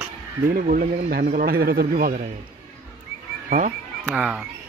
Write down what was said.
देखने गोल्डन जगन बहन का लड़ा इधर उधर क्यों भाग रहा है? हाँ। हाँ।